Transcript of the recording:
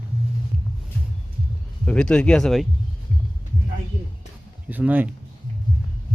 ওর ভিতরে কি আছে ভাই? কিছু নাই।